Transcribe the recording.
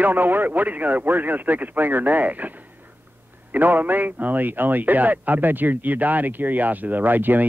You don't know where he's going to stick his finger next. You know what I mean? Only, yeah. I bet you're dying of curiosity, though, right, Jimmy?